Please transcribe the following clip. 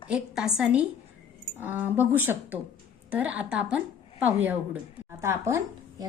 1 तासांनी बघू शकतो. तर आता आपण पाहूया उघडून. आता आपण या.